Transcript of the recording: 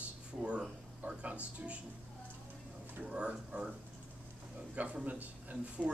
For our Constitution, for our government, and for